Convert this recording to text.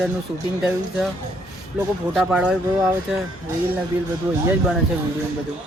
નું શૂટિંગ થયું છે. લોકો ફોટા પાડવા બહુ આવે છે. રીલ ને બિલ બધું અહીંયા જ બને છે, વિડીયો બધું.